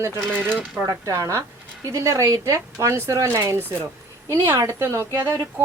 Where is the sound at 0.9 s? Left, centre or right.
Right.